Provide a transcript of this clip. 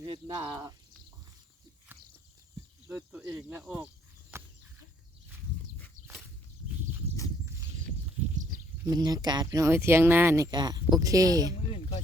เฮ็ดนาด้วยตัวเองและออก บรรยากาศพี่น้องเอ้ยเถียงนานี่ก็โอเค มื้ออื่นก็